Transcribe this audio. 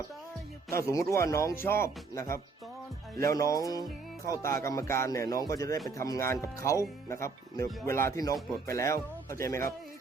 ถ้าสมมุติว่าน้องชอบนะครับ แล้วน้องเข้าตากรรมการเนี่ยน้องก็จะได้ไปทำงานกับเขานะครับในเวลาที่น้องปลดไปแล้วเข้าใจไหมครับ